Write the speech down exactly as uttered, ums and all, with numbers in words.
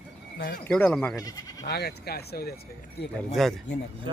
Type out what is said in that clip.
केवढ्याला मागायला? मागायचं काय सौद्याचं? बरं, जाऊ दे.